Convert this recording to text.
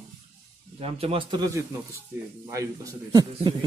म्हणजे आमच्या मास्तरच येत नव्हतं ते IV कसं द्यायचं.